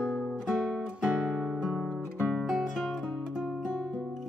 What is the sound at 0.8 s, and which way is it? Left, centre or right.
Guitar, right.